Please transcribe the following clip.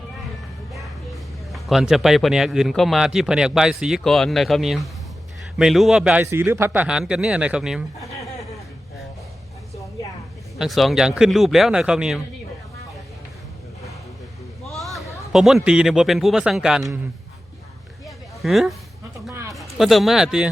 ก่อนจะไปแผนกอื่นก็มาที่แผนกบายสีก่อนนะครับนี่ ไม่รู้ว่าบายสีหรือภัตตาหารกันเนี่ยนะครับนี่ ทั้งสองอย่างขึ้นรูปแล้วนะครับนี่ พอม่นตีเนี่ยบัวเป็นผู้มาสั่งกัน ฮะ พอเติมมาตี